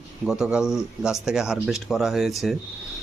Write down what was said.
গতকাল গাছ থেকে হারভেস্ট করা হয়েছে।